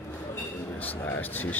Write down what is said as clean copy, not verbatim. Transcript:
Slash.